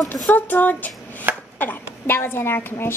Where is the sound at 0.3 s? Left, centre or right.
Left.